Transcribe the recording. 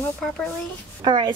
Properly. Alright,